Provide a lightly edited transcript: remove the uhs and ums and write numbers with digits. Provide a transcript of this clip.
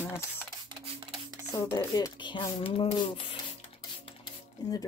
This so that it can move in the